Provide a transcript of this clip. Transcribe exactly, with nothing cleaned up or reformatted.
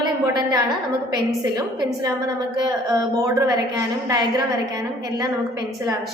Important ആണ് നമുക്ക് പെൻസിലും. പെൻസിലാകുമ്പോൾ നമുക്ക് ബോർഡർ വരയ്ക്കാനും ഡയഗ്രാം വരയ്ക്കാനും എല്ലാം നമുക്ക് പെൻസിൽ ആവശ്യം.